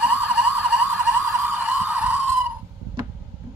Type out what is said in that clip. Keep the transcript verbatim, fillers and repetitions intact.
(no speech)